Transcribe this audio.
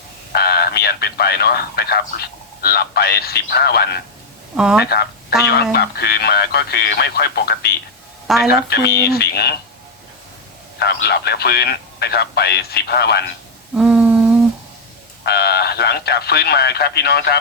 มีอันเป็นไปเนาะนะครับ หลับไป15 วัน อ๋อ นะครับถ้าย้อนกลับคืนมาก็คือไม่ค่อยปกติ ตายแล้ว นะครับจะมี ฟื้น สิง ครับหลับและฟื้นนะครับ ไป15 วัน อืม หลังจากฟื้นมาครับพี่น้องครับ